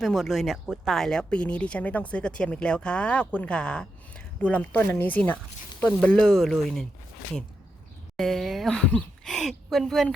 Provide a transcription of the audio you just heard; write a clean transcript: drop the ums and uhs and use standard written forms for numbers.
ไปหมดเลยเนี่ยอุยตายแล้วปีนี้ดิฉันไม่ต้องซื้อกระเทียมอีกแล้วค่ะคุณขา ดูลำต้นอันนี้สินะต้นเบ้อเร่อเลยเนี่ยเห็น แล้ว เพื่อนๆ